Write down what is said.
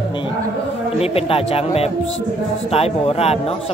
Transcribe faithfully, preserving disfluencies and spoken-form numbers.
นี่ อันนี้เป็นตาช้างแบบ สไตล์โบราณเนาะ